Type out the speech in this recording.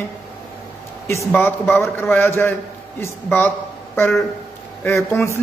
इस बात को बावर करवाया जाए, इस बात पर काउंसलिंग।